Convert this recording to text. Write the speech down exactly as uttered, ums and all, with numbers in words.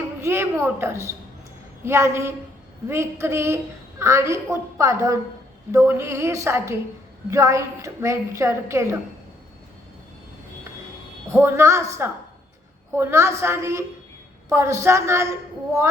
M G Motors यांनी विक्री आणि उत्पादन दोन्हीसाठी जॉईंट व्हेंचर केलं. Honasa होनासानी personal.